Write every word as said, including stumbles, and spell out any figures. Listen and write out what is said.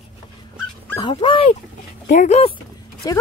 All right, there goes, there goes.